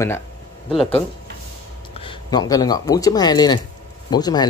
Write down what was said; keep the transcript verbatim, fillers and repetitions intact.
Mình ạ, rất là cứng. Ngọn cây là ngọn bốn chấm hai ly này, bốn chấm hai.